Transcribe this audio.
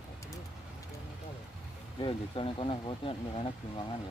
Yo jajal ning kono berarti nek gelem mangan ya.